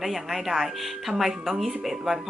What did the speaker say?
ได้อย่างง่ายดายทำไมถึงต้อง 21 วัน